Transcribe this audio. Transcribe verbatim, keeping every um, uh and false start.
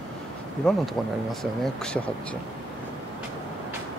いろんなところにありますよね、串八。